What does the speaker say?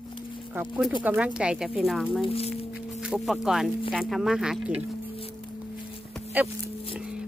ขอบคุณทุกกำลังใจจ้ะพี่น้อง มึง อุปกรณ์การทำมาหากิน อึบ